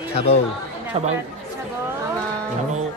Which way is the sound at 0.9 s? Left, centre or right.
Centre.